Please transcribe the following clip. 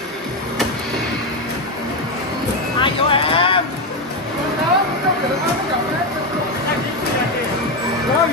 Ai vô em?